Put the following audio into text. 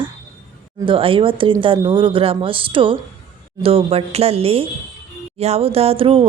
ಒಂದು 50ರಿಂದ 100 ಗ್ರಾಮಷ್ಟು ಒಂದು ಬಟ್ಲಲ್ಲಿ ಯಾವುದಾದ್ರೂ.